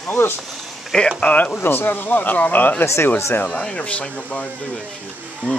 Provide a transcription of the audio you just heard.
Now listen. Yeah, all right, we're going to. Sounds like John. All right, let's see what it sounds like. I ain't never seen nobody do that shit.